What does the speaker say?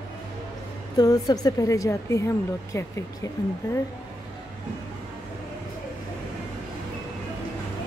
तो सबसे पहले जाते हैं हम लोग कैफ़े के अंदर।